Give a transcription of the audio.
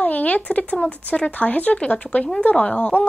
사이에 트리트먼트 칠을 다 해주기가 조금 힘들어요. 뭔가